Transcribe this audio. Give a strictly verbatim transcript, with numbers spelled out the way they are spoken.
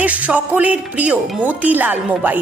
সকলের প্রিয় মতিলাল মোবাইল।